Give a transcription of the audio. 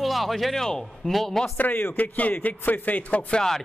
Vamos lá, Rogerião, mostra aí o que foi feito, qual que foi a arte.